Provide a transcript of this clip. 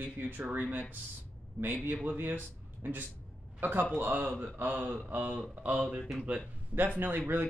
Future Remix, maybe Oblivious, and just a couple of other things, but definitely really